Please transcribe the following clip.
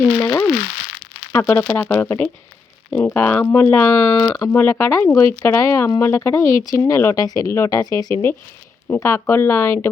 చిన్నగా అక్కడొకటి అక్కడొకటి. ఇంకా అమ్మోళ్ళ కాడ ఇంగో ఇక్కడ అమ్మోళ్ళ కాడ ఈ చిన్న లోటస్ వేసింది. ఇంకా అక్కోళ్ళ ఇంటి.